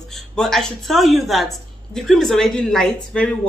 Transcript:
But I should tell you that the cream is already light, very